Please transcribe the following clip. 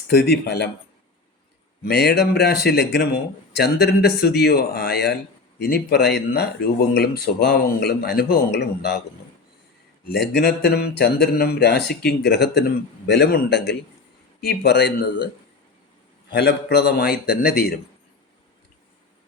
സ്ഥിതിഫലം. മേടം രാശി ലഗ്നമോ ചന്ദ്രന്റെ സ്ഥിതിയോ ആയാൽ ഇനി പറയുന്ന രൂപങ്ങളും സ്വഭാവങ്ങളും അനുഭവങ്ങളും ഉണ്ടാകുന്നു. ലഗ്നത്തിനും ചന്ദ്രനും രാശിക്കും ഗ്രഹത്തിനും ബലമുണ്ടെങ്കിൽ ഈ പറയുന്നത് ഫലപ്രദമായി തന്നെ തീരും.